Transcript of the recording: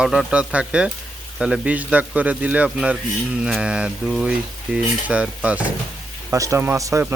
পাউডারটা থাকে, তাহলে 20 দাগ করে দিলে আপনার 2 3 4 5, 5টা মাছ হয়। আপনার।